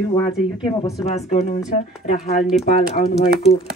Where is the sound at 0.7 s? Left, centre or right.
Centre.